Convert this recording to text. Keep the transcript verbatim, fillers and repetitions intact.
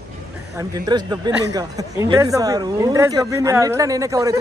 ఆయనకి ఇంట్రెస్ట్ దొబ్బింది ఇంకా. Interest interest దొబ్బింది. అన్నిట్లో నేనే కవర్.